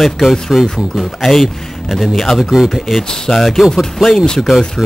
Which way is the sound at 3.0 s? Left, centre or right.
Centre.